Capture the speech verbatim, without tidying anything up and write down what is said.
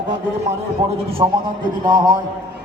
মারের পরে যদি সমাধান যদি না হয়।